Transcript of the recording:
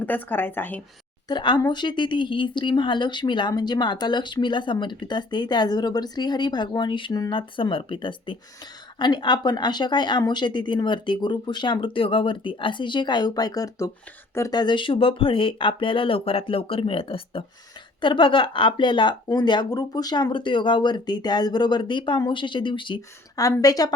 एकदाच करायचं आहे. तर अमावस्या तिथी ही श्री महालक्ष्मीला म्हणजे माता लक्ष्मीला समर्पित असते, त्याचबरोबर श्रीहरी भगवान विष्णूंना समर्पित असते. आणि आपण अशा काही अमावस्या तिथींवरती, गुरुपुष्य अमृत योगावरती असे जे काही उपाय करतो तर त्याचं शुभ फळ हे आपल्याला लवकरात लवकर मिळत असतं. तर बघा, आपल्याला उद्या गुरुपुष्य अमृत योगावरती त्याचबरोबर दीप अमावस्येच्या दिवशी आंब्याच्या